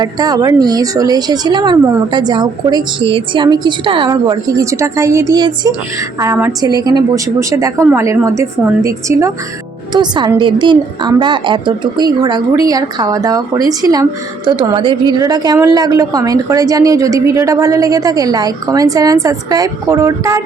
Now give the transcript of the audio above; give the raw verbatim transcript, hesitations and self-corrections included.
টা আবার নিয়ে চলে এসেছিলাম। আর মোমোটা যা হোক করে খেয়েছি আমি কিছুটা, আর আমার বরকে কিছুটা খাইয়ে দিয়েছি। আর আমার ছেলে এখানে বসে বসে দেখো মলের মধ্যে ফোন দেখছিল। তো সানডের দিন আমরা এতটুকুই ঘোরাঘুরি আর খাওয়া দাওয়া করেছিলাম। তো তোমাদের ভিডিওটা কেমন লাগলো কমেন্ট করে জানিও। যদি ভিডিওটা ভালো লেগে থাকে, like, comment, share and subscribe করো। টাটা।